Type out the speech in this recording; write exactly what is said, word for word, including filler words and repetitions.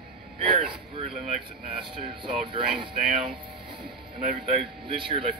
Here it really makes it nice too. This all drains down, and they, they this year they